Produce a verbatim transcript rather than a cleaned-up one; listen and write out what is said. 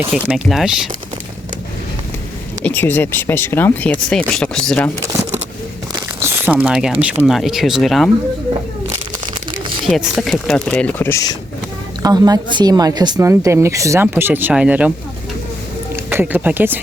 Ekmekler iki yüz yetmiş beş gram, fiyatı da yetmiş dokuz lira. Susamlar gelmiş, bunlar iki yüz gram. Fiyatı da kırk dört lira elli kuruş. Ahmet Tea markasının demlik süzen poşet çayları. kırklı paket.